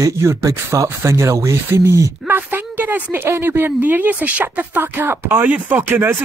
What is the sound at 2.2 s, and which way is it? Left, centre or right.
A woman's voice, right.